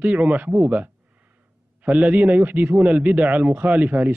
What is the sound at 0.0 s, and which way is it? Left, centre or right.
A man's voice, right.